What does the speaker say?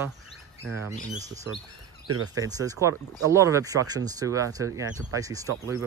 And there's this sort of bit of a fence. So there's quite a lot of obstructions to basically stop Luba.